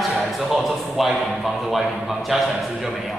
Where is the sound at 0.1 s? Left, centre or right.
Centre.